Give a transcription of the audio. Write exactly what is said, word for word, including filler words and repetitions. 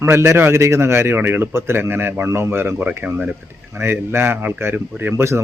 നമ്മളെല്ലാവരും ആഗ്രഹിക്കുന്ന കാര്യമാണ് എളുപ്പത്തിൽ എങ്ങനെ വണ്ണവും വയറും കുറയ്ക്കാമെന്നതിനെ പറ്റി. അങ്ങനെ എല്ലാ ആൾക്കാരും ഒരു എൺപത് ശതമാനം.